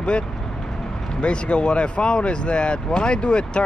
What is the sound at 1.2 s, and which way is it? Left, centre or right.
Speech, left.